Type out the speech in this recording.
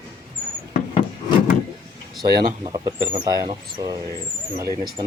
So ayan, no, nakaprepare na tayo, no. So nalinis na.